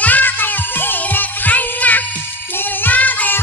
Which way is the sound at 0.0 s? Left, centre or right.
Left.